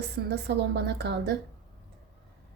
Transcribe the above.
Aslında salon bana kaldı.